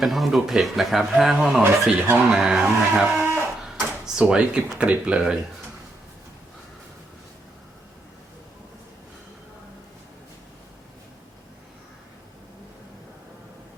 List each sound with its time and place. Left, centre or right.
0.0 s speech: centre
2.3 s music: centre
3.2 s a sound: right
3.8 s speech: centre